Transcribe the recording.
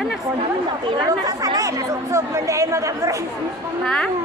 Ha?